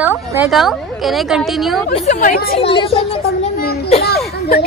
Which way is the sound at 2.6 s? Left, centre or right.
Centre.